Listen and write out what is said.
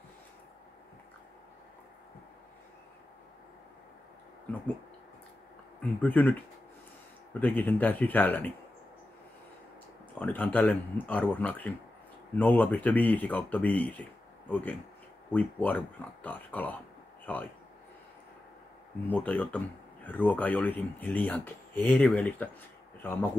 No kun on pysynyt jotenkin sentään sisällä, niin annetaan tälle arvosanaksi 0,5/5. Oikein huippuarvosanat taas kala sai. Mutta jotta ruoka ei olisi liian terveellistä ja saa maku.